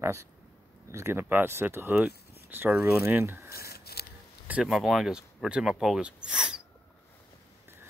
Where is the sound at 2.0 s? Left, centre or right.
Right.